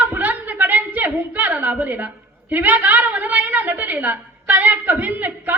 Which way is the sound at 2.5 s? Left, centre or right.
Right.